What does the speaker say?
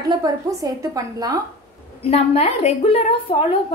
கடலைப்பருப்பும் சேர்த்து பண்ணலாம். நம்ம ரெகுலராக ஃபாலோ